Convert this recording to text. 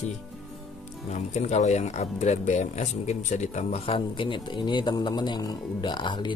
Nah, mungkin kalau yang upgrade BMS mungkin bisa ditambahkan. Mungkin ini teman-teman yang udah ahli.